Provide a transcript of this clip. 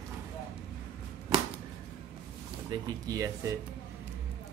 দেখি কি আছে।